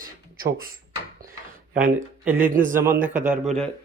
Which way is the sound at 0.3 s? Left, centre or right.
Right.